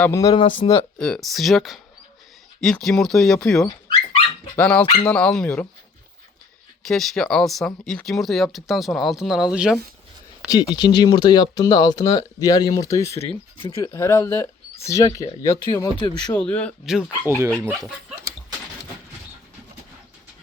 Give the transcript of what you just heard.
Ya bunların aslında sıcak ilk yumurtayı yapıyor. Ben altından almıyorum. Keşke alsam. İlk yumurta yaptıktan sonra altından alacağım. Ki ikinci yumurtayı yaptığında altına diğer yumurtayı süreyim. Çünkü herhalde sıcak ya. Yatıyor matıyor bir şey oluyor. Cılk oluyor yumurta.